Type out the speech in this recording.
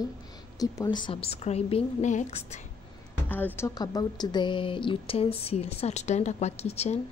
Keep on subscribing. Next, I'll talk about the utensil. Sasa tutaenda kwa kitchen.